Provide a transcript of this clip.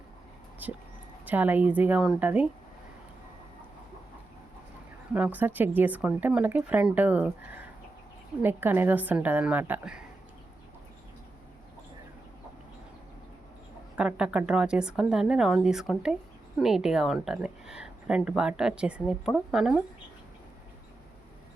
చాలా ఈజీగా ఉంటుంది. మనం ఒకసారి చెక్ చేసుకుంటే మనకి ఫ్రంట్ నెక్ అనేది వస్తుంటుంది అనమాట. కరెక్ట్ అక్కడ డ్రా చేసుకొని దాన్ని రౌండ్ తీసుకుంటే నీట్గా ఉంటుంది. ఫ్రంట్ పార్ట్ వచ్చేసింది. ఇప్పుడు మనము